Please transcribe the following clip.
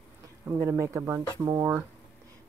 I'm going to make a bunch more.